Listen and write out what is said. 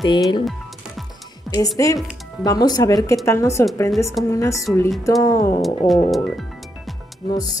Este, vamos a ver qué tal nos sorprende. Es como un azulito o no sé.